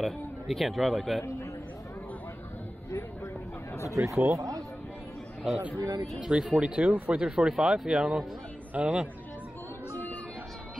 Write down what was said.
You can't drive like that. This is pretty cool. 342, 43, 45? Yeah, I don't know.